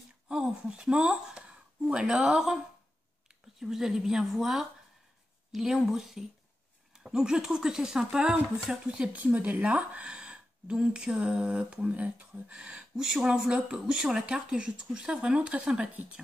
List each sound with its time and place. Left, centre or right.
0.3 s speech: centre
9.1 s speech: right